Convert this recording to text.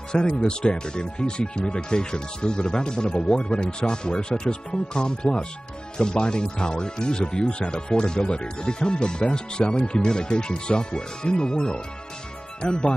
Setting the standard in PC communications through the development of award-winning software such as Procom Plus, combining power, ease of use, and affordability to become the best-selling communication software in the world. And by